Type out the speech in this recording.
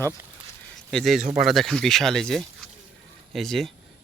সব এই যে এই ঝোপাটা দেখেন বিশাল, এই যে।